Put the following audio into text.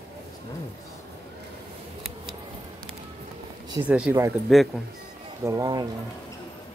It's nice. She said she liked the big ones, the long ones.